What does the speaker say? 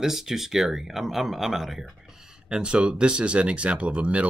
This is too scary. I'm out of here. And so this is an example of a middle